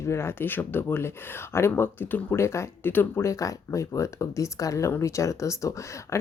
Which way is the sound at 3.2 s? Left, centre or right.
Left.